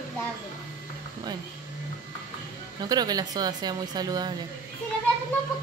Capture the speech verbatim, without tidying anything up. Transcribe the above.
Bueno. No creo que la soda sea muy saludable. Se le voy a poner un poquito.